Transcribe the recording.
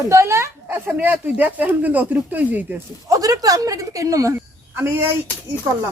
তাইলে? সামনে তুই দেখ, এখন কিন্তু অতিরিক্ত হয়ে যাইতেছে। অতিরিক্ত আমরা কিন্তু কেন? আমি এই ই করলাম।